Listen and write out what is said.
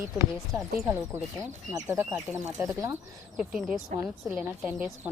டீத்தூள் வேஸ்ட்டு அதிக அளவு கொடுத்தேன் மற்றதை காட்டிலும். மற்றதுக்கெலாம் 15 டேஸ் ஒன்ஸ் இல்லைன்னா 10 டேஸ்.